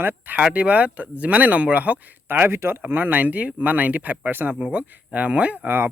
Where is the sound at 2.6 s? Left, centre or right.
Right.